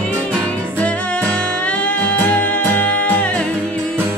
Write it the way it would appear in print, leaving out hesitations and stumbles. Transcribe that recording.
Easy.